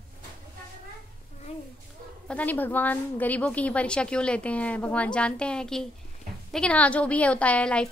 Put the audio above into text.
पता नहीं भगवान गरीबों की ही परीक्षा क्यों लेते हैं, भगवान जानते हैं कि, लेकिन हाँ जो भी है होता है लाइफ।